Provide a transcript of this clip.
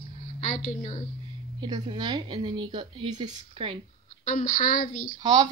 I don't know. He doesn't know. And then you got, who's this green? Harvey.